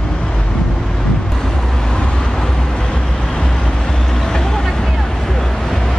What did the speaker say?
Hoch oder quer?